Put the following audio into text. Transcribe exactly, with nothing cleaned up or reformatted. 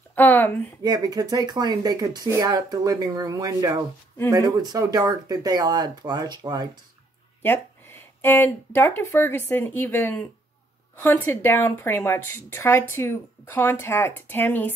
Um, Yeah, because they claimed they could see out the living room window, but it was so dark that they all had flashlights. Yep. And Doctor Ferguson even hunted down, pretty much, tried to contact Tammy.